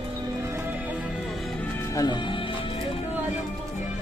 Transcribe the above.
Ano? Natuwa lang po.